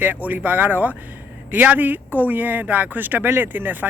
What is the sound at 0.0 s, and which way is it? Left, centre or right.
Speech, right.